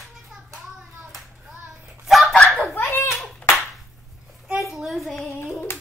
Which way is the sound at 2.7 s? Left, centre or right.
Left.